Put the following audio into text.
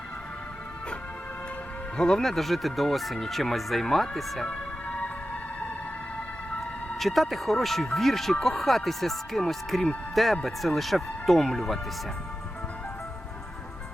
Головне дожити до осені, чимось займатися. Читати хороші вірші, кохатися з кимось, крім тебе, це лише втомлюватися.